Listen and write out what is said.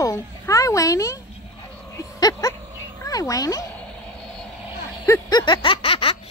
Hi, Waynie. Hi, Waynie.